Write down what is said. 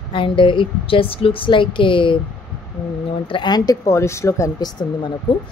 And it just looks like a ఏమంటారు antique పాలిష్లో కనిపిస్తుంది మనకు.